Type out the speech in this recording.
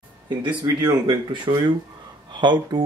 In this video I'm going to show you how to